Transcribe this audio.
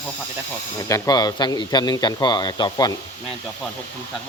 ผมฝากอาจารย์ขอ อาจารย์ข้อสั่งอีกท่านหนึ่งอาจารย์ข้อจอฟ้อน แม่นจอฟอนหกผมสั่ง